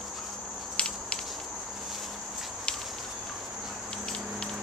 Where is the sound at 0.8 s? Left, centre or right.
Centre.